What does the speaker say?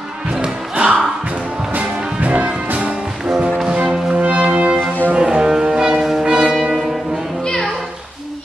You.